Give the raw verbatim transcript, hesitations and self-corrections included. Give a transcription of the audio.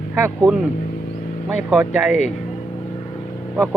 ถ้าคุณไม่พอใจ ว่า